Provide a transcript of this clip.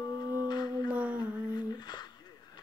All night.